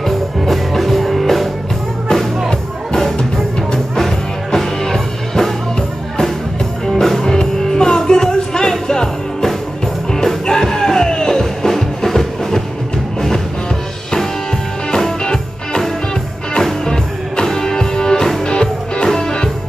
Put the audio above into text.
Come on, get those hands up. Yeah!